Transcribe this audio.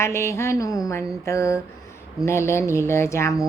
आले हनुमंत. नल नील जामो.